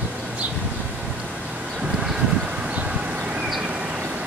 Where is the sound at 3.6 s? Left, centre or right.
Right.